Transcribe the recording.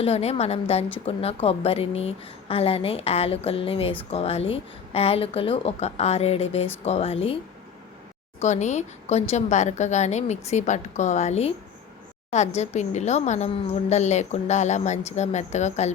అందులోనే మనం దంచుకున్న కొబ్బరిని అలానే యాలకుల్ని వేసుకోవాలి. యాలకులు ఒక 6-7 వేసుకోవాలి. కొని కొంచెం బరకగానే మిక్సీ పట్టుకోవాలి. సజ్జ పిండిలో మనం ఉండలు లేకుండా అలా మంచిగా మెత్తగా కలిపి.